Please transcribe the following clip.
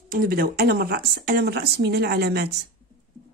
نبداو. ألم الرأس، ألم الرأس من العلامات.